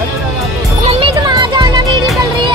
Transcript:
Mummy तुम आ जाओ ना, वीडियो चल रही है।